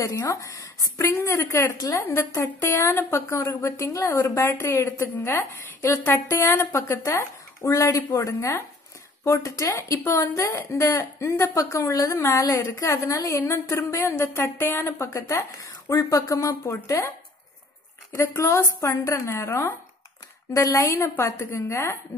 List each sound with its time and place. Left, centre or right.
0.0 s speech: left
2.0 s speech: left
15.0 s speech: left
18.1 s speech: left
20.5 s speech: left